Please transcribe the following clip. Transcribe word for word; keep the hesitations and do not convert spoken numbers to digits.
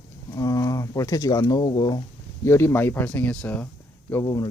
어, voltage가 안 나오고 열이 많이 발생해서 이 부분을.